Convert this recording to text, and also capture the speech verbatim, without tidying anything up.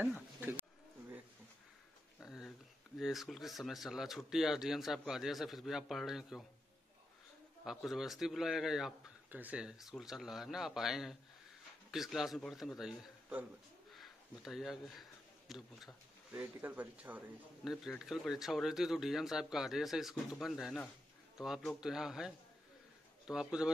है ना, ठीक। ये स्कूल किस समय चल रहा है? छुट्टी आज डी एम साहब का आदेश है, फिर भी आप पढ़ रहे हैं क्यों? आपको ज़बरदस्ती बुलाया गया या आप कैसे है? स्कूल चल रहा है ना, आप आए हैं, किस क्लास में पढ़ते हैं बताइए? बताइए आगे जो पूछा। प्रैक्टिकल परीक्षा हो रही थी। नहीं, प्रैक्टिकल परीक्षा हो रही थी तो डी एम साहब का आदेश है, स्कूल तो बंद है ना, तो आप लोग तो यहाँ हैं, तो आपको ज़बरदस्ती।